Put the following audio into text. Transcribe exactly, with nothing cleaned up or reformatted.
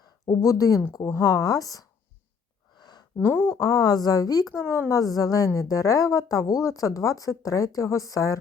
У будинку газ. Ну, а за вікнами у нас зелені дерева та вулиця двадцять третього серпня.